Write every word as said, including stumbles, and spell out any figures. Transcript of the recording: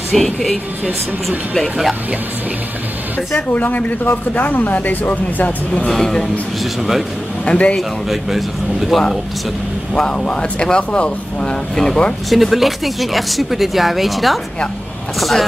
Zeker eventjes een bezoekje plegen. Ja, ja, zeker. Ik zeg, hoe lang hebben jullie erover gedaan om uh, deze organisatie te doen voor het event? Uh, precies een week. Een week. We zijn al een week bezig om dit Wow. allemaal op te zetten. Wauw, wow. Het is echt wel geweldig, uh, vind ik hoor. Ik vind de belichting vind ik echt super dit jaar, weet je dat? Ja, het geluid.